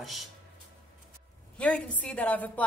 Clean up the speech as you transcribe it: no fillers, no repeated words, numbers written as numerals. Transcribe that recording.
Here you can see that I've applied